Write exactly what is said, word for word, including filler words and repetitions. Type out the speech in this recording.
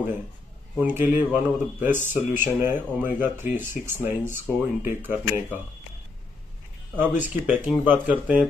हैं, उनके लिए one of the best solution है omega three six nine को इनटेक करने का। अब इसकी पैकिंग बात करते हैं।